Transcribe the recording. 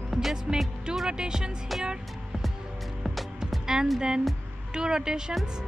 Just make 2 rotations here and then 2 rotations.